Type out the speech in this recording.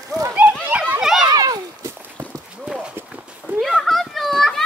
Jag har.